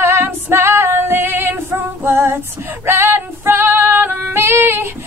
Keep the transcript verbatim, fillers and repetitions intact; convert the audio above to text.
I'm smiling from what's right in front of me.